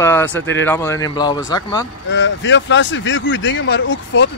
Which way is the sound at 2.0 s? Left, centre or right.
Left.